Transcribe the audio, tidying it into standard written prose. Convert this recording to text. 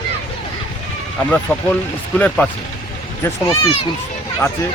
আমরা সকল স্কুলের পাশে যে সমস্ত স্কুল আছে।